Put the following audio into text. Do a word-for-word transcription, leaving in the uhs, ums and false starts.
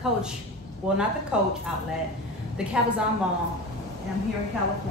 Coach, well, not the Coach outlet, the Cabazon Mall. And I'm here in California.